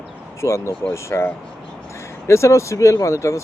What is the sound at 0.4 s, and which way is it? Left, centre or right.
Speech, left.